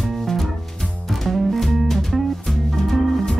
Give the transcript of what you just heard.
(no speech)